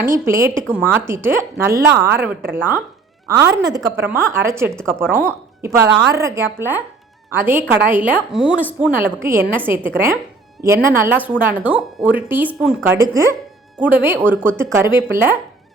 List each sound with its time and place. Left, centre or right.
0.0 s a woman's voice: centre